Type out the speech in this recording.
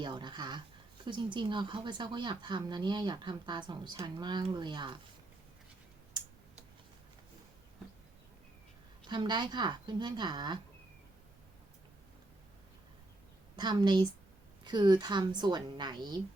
ยวนะคะ คือจริงๆอะข้าพเจ้าก็อยากทำนะเนี่ย อยากทำตาสองชั้นมากเลยอะ ทำได้ค่ะ เพื่อนๆค่ะ ทำใน คือทำส่วนไหน